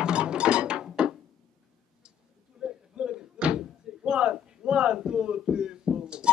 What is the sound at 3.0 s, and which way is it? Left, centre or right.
Slam, centre.